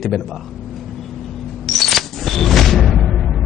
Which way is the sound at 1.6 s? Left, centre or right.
Centre.